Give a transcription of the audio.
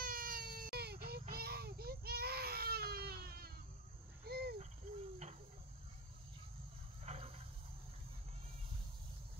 (no speech)